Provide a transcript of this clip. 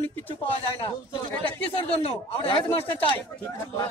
কিছু পাওয়া যায় না। এটা কিসের জন্য? আমরা হেডমাস্টার চাই।